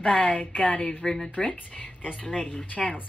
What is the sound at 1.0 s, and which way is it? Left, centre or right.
Speech, centre.